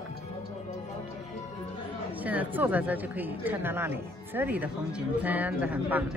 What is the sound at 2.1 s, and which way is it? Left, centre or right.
Speech, centre.